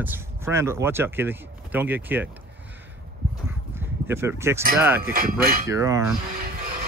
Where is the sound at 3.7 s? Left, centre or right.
Centre.